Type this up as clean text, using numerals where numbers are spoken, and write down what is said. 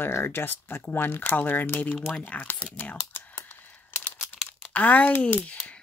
Or just like one color and maybe one accent nail. I